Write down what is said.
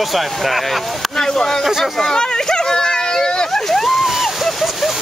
Side. No, what? No, the camera.